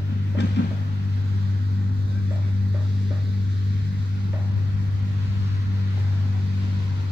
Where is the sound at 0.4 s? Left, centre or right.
Left.